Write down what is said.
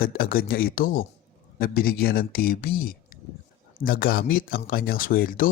Agad-agad niya ito na binigyan ng TV na gamit ang kanyang sweldo.